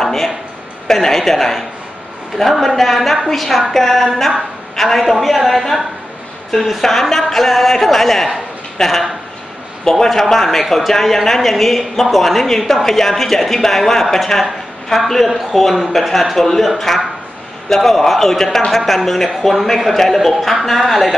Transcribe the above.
นี้แต่ไหนแต่ไร แล้วบรรดานักวิชาการนักอะไรต่อมีอะไรนัก สื่อสารนักอะไรอะไรทั้งหลายแหละนะฮะ บอกว่าชาวบ้านไม่เข้าใจอย่างนั้นอย่างนี้เมื่อก่อนนี้ยังต้องพยายามที่จะอธิบายว่าประชาพรรคเลือกคนประชาชนเลือกพรรค แล้วก็บอกว่าจะตั้งพรรคการเมืองเนี่ยคนไม่เข้าใจระบบพรรคนะอะไร